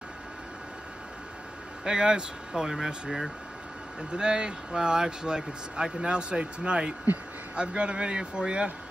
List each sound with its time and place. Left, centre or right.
1.9 s speech: centre
4.1 s speech: right